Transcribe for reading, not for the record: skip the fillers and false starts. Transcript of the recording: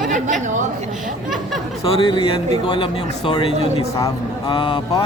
Sorry Rhian, di ko alam yung story niyo ni Sam.